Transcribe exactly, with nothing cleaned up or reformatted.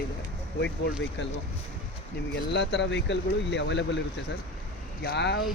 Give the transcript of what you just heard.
ಇದೆ, white board vehicle. ನಿಮಗೆಲ್ಲ ಥರ ವೆಹಿಕಲ್ಗಳು ಇಲ್ಲಿ ಅವೈಲೇಬಲ್ ಇರುತ್ತೆ ಸರ್. ಯಾವ.